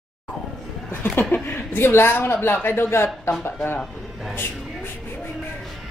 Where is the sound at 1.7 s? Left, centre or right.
Left.